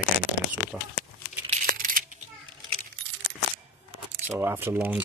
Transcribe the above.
I can find super. So after long